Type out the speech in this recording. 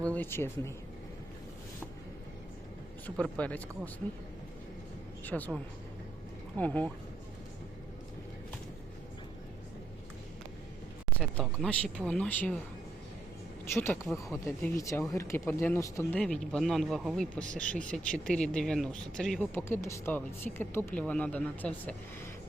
Величезний. Супер перець класний. Зараз вам. Ого. Це так, наші. Що так виходить? Дивіться, огірки по 99, банан ваговий по 64,90. Це ж його поки доставить. Скільки топлива треба на це все.